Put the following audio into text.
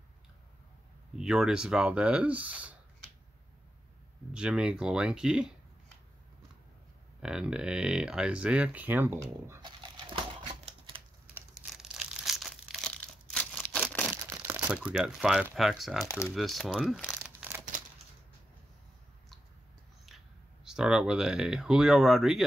Yordis Valdez, Jimmy Glowenke, and a Isaiah Campbell. Looks like we got 5 packs after this one. Start out with a Julio Rodriguez.